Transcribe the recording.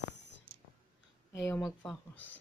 Ayaw mag-focus.